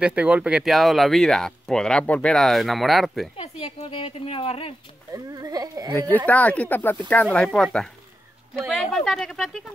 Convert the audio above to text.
De este golpe que te ha dado la vida, ¿podrás volver a enamorarte? Que sí, ya creo que debe terminar de barrer. Aquí está platicando la hipota. ¿Me pueden contar de qué platican?